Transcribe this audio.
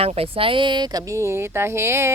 างไปไสก็มีแต่เห็